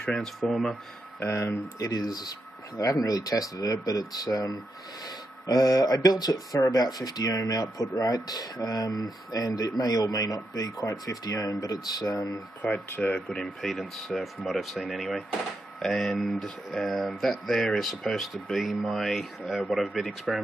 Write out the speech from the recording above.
Transformer. It is, I haven't really tested it, but it's I built it for about 50 ohm output, right? And it may or may not be quite 50 ohm, but it's quite good impedance from what I've seen anyway. And that there is supposed to be my what I've been experimenting.